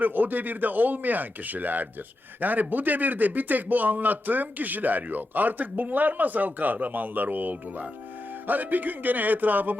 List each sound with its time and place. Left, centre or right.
0.0 s speech: right